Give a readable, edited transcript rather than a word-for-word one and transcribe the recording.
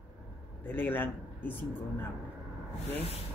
Telegram y 5 con agua, ¿ok?